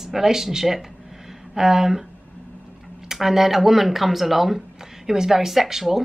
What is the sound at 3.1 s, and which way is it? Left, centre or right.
A woman's voice, centre.